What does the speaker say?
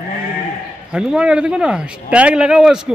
हनुमानगढ़ देखो ना, टैग लगा हुआ है उसके।